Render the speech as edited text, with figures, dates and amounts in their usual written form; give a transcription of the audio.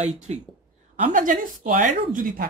3। আমরা জানি square root যদি থাকে।